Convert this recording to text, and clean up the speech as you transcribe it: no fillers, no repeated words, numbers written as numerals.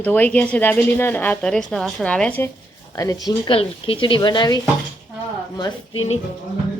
ધોવાઈ ગયા છે દાબેલીના અને આ તરેસના વાસણ આવ્યા છે અને ઝીંકલ ખીચડી બનાવી મસ્તીની.